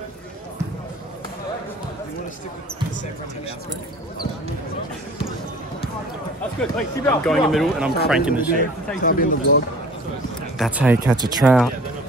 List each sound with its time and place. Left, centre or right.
6.6 s speech: centre
9.0 s speech: left
10.6 s speech: centre